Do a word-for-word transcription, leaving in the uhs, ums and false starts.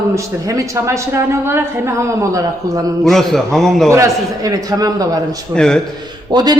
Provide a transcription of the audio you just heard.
Kullanılmıştır. Hem çamaşırhane olarak hem hamam olarak kullanılmıştır. Burası hamam da var. Burası evet, hamam da varmış burada. Evet. O dönem.